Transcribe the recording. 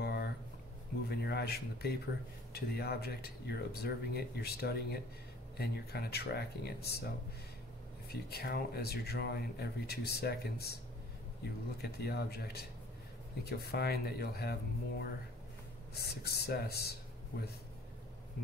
Are moving your eyes from the paper to the object, you're observing it, you're studying it, and you're kind of tracking it. So if you count as you're drawing every 2 seconds, you look at the object, I think you'll find that you'll have more success with